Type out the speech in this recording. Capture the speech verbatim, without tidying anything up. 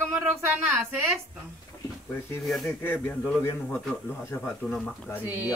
Cómo Roxana hace esto. Pues sí, fíjate que viéndolo bien nosotros nos hace falta una mascarilla. Sí.